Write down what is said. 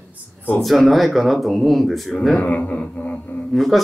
じゃないかなと思うんですよね。昔。